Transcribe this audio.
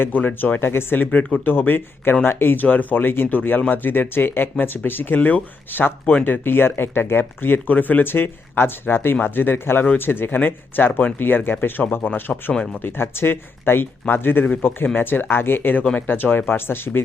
গোলের জয়টাকে সেলিব্রেট করতে হবে, কেননা এই জয়ের ফলেই কিন্তু রিয়াল মাদ্রিদের চেয়ে এক ম্যাচ বেশি খেললেও 7 পয়েন্টের ক্লিয়ার একটা গ্যাপ ক্রিয়েট করে ফেলেছে। আজ রাতেই মাদ্রিদের খেলা রয়েছে, যেখানে 4 পয়েন্ট ক্লিয়ার গ্যাপের সম্ভাবনা সবসময়ের মতোই থাকছে। তাই মাদ্রিদের বিপক্ষে ম্যাচের আগে এরকম একটা জয় বার্সা শিবির।